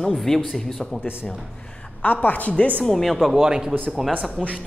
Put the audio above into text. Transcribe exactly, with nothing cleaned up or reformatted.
Não vê o serviço acontecendo. A partir desse momento agora em que você começa a construir